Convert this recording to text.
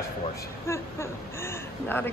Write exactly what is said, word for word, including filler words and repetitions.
Force. Not a